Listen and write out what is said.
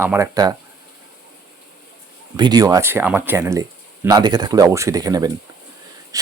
আমার একটা ভিডিও আছে আমার চ্যানেলে, না দেখে থাকলে অবশ্যই দেখে নেবেন।